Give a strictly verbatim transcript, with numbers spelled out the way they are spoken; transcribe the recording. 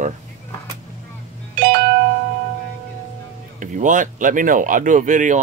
If you want, let me know. I'll do a video.